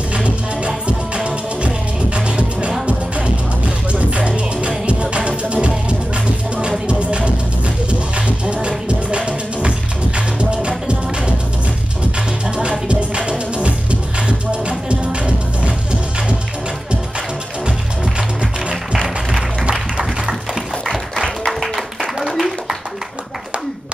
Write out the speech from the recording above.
Yannick est très active.